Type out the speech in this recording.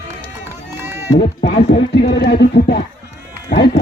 म्हणजे 5 धावांची गरज आहे अजून सुद्धा. काय?